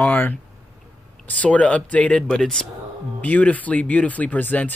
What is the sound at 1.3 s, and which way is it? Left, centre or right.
Speech, left.